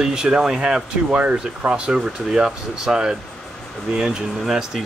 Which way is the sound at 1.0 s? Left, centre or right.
Right.